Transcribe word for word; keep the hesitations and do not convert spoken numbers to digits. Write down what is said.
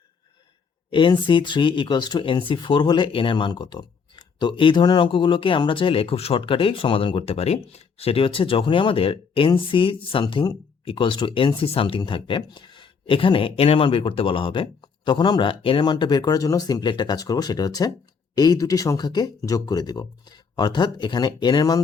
N C three equals to N C four হলে N এর মান কত? তো এই ধরনের অঙ্কগুলোকে আমরা চাইলে খুব শর্টকাটেই সমাধান করতে পারি। সেটি হচ্ছে, যখনই আমাদের N C something equals to N C something থাকবে, এখানে এন এর মান বের করতে বলা হবে, তখন আমরা এন এর মানটা বের করার জন্য সিম্পলি একটা কাজ করব। সেটা হচ্ছে এই দুটি সংখ্যাকে যোগ করে দিব। অর্থাৎ এখানে এন এর মান।